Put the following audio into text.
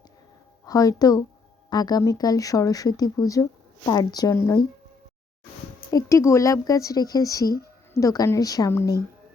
হয়তো আগামীকাল সরস্বতী পুজো, তার জন্যই। একটি গোলাপ গাছ রেখেছি দোকানের সামনেই।